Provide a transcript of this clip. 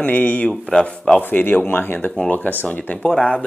Para auferir alguma renda com locação de temporada.